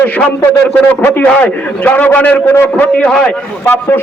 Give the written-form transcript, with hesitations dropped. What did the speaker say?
সম্পদের কোনো ক্ষতি হয়, জনগণের কোনো ক্ষতি হয় বা।